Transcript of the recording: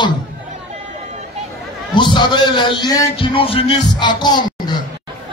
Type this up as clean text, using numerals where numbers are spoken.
Vous savez les liens qui nous unissent à Kong.